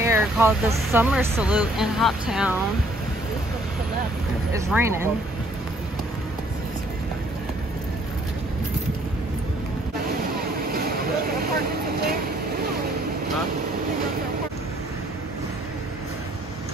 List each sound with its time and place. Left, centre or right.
0.0 s speech: centre
4.6 s speech: centre
10.7 s vehicle: right